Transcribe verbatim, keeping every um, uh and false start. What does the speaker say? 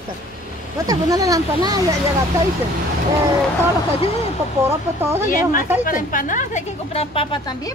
Vete a ponerle la empanada y, y el aceite. Eh, todo lo que sí, poporopo, todo eso. Y es más que para empanadas hay que comprar papa también.